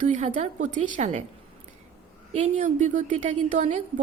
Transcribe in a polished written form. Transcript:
2025 সালে। এই নিয়োগ বিজ্ঞপ্তিটা কিন্তু অনেক।